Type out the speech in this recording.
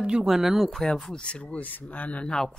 By'u Rwanda ni uko yavutse rwose, Mana nta.